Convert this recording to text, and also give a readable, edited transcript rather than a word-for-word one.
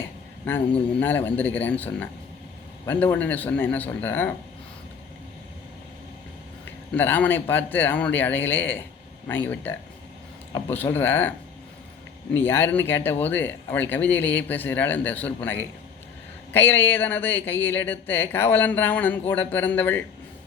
நான் உங்கள் முன்னால் வந்திருக்கிறேன்னு சொன்னான். வந்த உடனே சொன்ன என்ன சொல்கிறா, இந்த ராமனை பார்த்து ராமனுடைய அழகிலே வாங்கிவிட்டார். அப்போ சொல்கிறா, நீ யாருன்னு கேட்டபோது அவள் கவிதையிலேயே பேசுகிறாள் அந்த சூர்பனகை. கையிலேயே தனது கையில் எடுத்த காவலன் ராவணன் கூட பிறந்தவள்.